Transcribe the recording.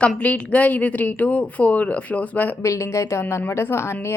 కంప్లీట్గా ఇది 3 to 4 floors building అయితే ఉందన్నమాట. సో అన్ని